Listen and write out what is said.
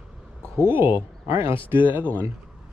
Cool. All right, let's do the other one.